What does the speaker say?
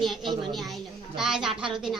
এই মনে আইলো। তাই আজ 18 দিন।